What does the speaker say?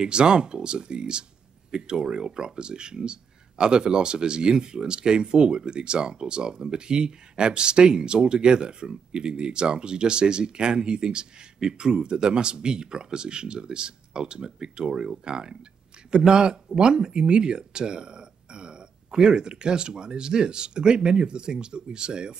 Examples of these pictorial propositions, other philosophers he influenced came forward with examples of them, but he abstains altogether from giving the examples. He just says it can, he thinks, be proved that there must be propositions of this ultimate pictorial kind. But now, one immediate query that occurs to one is this. A great many of the things that we say are